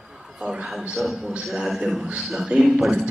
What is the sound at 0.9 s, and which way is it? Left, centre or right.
Speech, centre.